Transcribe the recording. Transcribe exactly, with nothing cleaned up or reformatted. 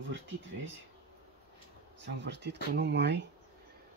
Învârtit, vezi? S-a învârtit că nu mai.